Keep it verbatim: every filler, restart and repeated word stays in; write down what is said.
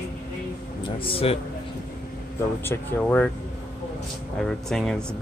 That's it. Double check your work. Everything is